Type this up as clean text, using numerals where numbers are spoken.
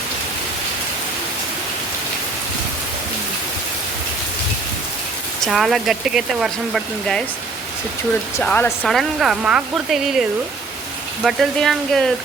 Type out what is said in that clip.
చాలా గట్టిగా అయితే వర్షం పడుతుంది గాయస్. సో చూడ, చాలా సడన్గా మాకు కూడా తెలియలేదు. బట్టలు తీయడానికి.